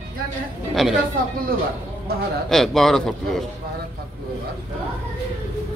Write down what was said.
Yani Hemen biraz farklılığı var. Baharat. Evet, baharat farklılığı var. Baharat farklılığı var.